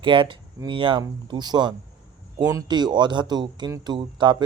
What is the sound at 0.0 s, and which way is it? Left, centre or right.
Speech, right.